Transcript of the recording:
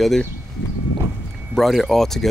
Brought it all together.